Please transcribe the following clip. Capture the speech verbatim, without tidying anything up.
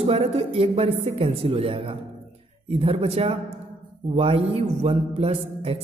Square है तो एक बार इससे कैंसिल हो जाएगा, इधर बचा y one plus x.